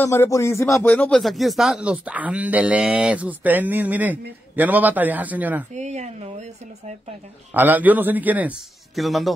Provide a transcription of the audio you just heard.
María Purísima, bueno, pues aquí están los, ándele, sus tenis, mire. Ya no va a batallar, señora. Sí, ya no, Dios se los sabe pagar. Yo no sé ni quién es, quién los mandó.